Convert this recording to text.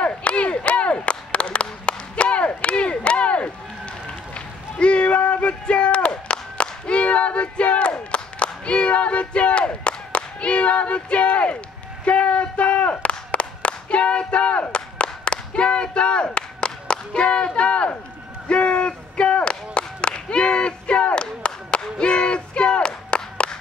E A J E A 岩渕岩渕岩渕岩渕ケータケータケータケータユースケユースケユースケ。